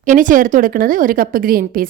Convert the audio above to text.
ഇനി ചേർത്ത് കൊടുക്കുന്നത് 1 cup green peas.